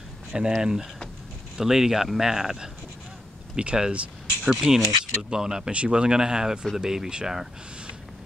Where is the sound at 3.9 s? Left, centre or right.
Right.